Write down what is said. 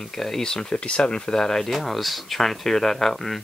Eastern 57 for that idea. I was trying to figure that out and